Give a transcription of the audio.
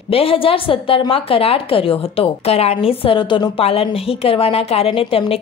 2017માં કરાર કર્યો હતો. કરારની શરતોનું પાલન નહીં કરવાના કારણે તેમને